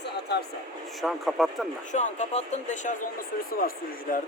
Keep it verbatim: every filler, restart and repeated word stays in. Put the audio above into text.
Atarsa. Şu an kapattın mı? Şu an kapattım. Deşarj olma süresi var sürücülerde.